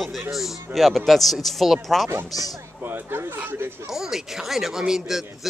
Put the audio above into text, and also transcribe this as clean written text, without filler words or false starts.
This. Yeah, but it's full of problems. But there is a tradition. Only kind of. I mean, the